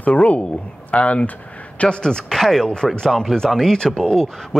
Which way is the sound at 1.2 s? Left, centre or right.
Left.